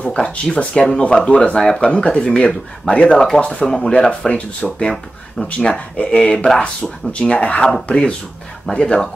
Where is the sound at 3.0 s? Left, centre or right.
Centre.